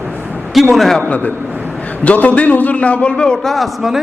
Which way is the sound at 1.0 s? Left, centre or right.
Left.